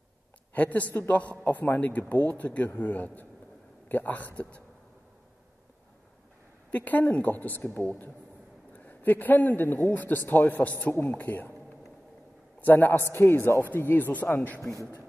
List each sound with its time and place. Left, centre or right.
0.6 s a man's voice: left
6.7 s a man's voice: left
12.5 s a man's voice: left